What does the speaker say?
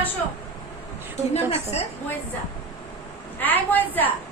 আসো। কি নাম রাখছে? ময়েজা। এই ময়েজা।